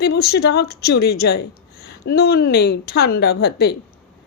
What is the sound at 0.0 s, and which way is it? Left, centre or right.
A woman's voice, left.